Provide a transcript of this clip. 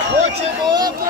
Hoćemo.